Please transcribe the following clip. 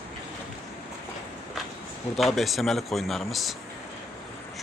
Burada beslemeli koyunlarımız.